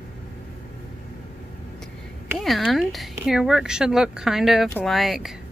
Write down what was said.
And your work should look kind of like